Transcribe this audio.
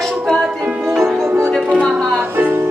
Шукати, Бурко буде помагати.